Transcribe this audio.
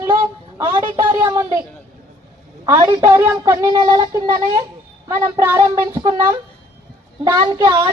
Auditorium ఉంది. Auditorium కొన్ని నెలల కిందనే మనం ప్రారంభించుకున్నాం. దానికి.